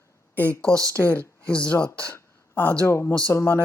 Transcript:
এই কষ্টের হিজরত আজও মুসলমানের।